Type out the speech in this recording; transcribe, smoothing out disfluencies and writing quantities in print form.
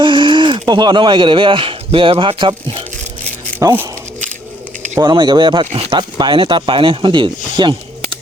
พอน้องใหม่ก็ได้แวะพักครับ เอา พอน้องใหม่ก็แวะพักตัดไปเนี่ยตัดไปเนี่ยมันที่เที่ยง